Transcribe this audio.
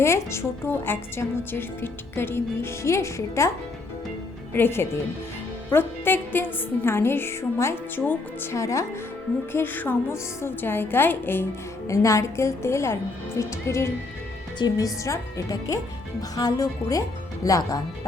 ছোট এক চামচের ফিটকারি মিশিয়ে সেটা রেখে দিন। প্রত্যেক দিন স্নানের সময় চোখ ছাড়া মুখের সমস্ত জায়গায় এই নারকেল তেল আর ফিটকিরির যে মিশ্রণ, এটাকে ভালো করে লাগান।